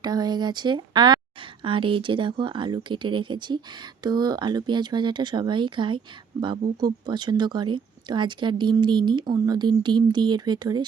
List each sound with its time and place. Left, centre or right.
0.0 s speech: centre